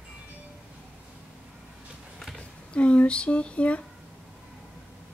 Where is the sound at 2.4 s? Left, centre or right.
Left.